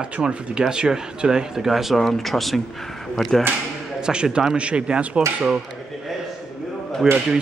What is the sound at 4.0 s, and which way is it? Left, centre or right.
A man's voice, centre.